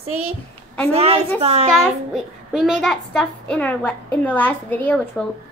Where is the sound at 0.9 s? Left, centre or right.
Right.